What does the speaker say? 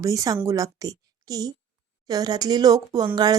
सांगू लागते की शहरातली लोक वंगाळ.